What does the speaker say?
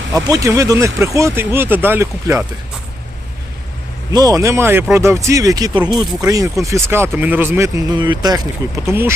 А потім ви до них приходите і будете далі купляти. Но немає продавців, які торгують в Україні конфіскатами, нерозмитненою технікою, тому